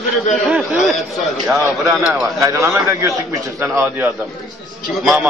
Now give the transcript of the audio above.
Ya bırak ne var? Kaynanama bile göz sıkmışsın sen adi adam. Mama.